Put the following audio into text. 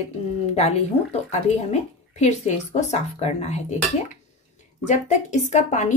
डाली हूँ। तो अभी हमें फिर से इसको साफ करना है। देखिए जब तक इसका पानी